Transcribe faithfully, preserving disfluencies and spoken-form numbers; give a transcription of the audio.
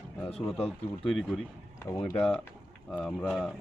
সুরত ত্রিপুরা তৈরি করি এবং এটা আমরা।